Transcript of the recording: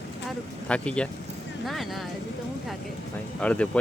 સારું. થાકી ગયા? ના ના, હજી તો હું થાકે. નહીં, અડધે.